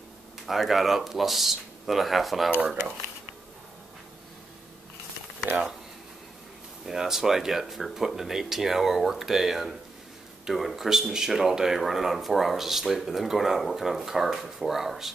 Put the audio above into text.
I got up less than a half an hour ago. Yeah. Yeah, that's what I get for putting an 18-hour workday in, doing Christmas shit all day, running on 4 hours of sleep, and then going out and working on the car for 4 hours.